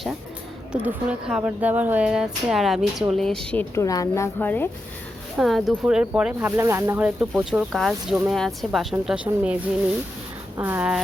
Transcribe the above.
তো দুপুরে খাবার দাবার হয়ে গেছে, আর আমি চলে এসেছি একটু রান্নাঘরে। দুপুরের পরে ভাবলাম রান্নাঘরে একটু প্রচুর কাজ জমে আছে, বাসন টাসন মেজে নিই। আর